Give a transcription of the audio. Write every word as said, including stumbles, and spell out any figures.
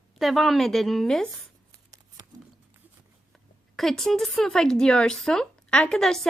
Devam edelim biz. Kaçıncı sınıfa gidiyorsun? Arkadaşlar.